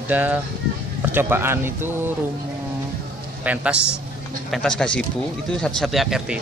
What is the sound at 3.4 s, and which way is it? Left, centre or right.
Speech, centre.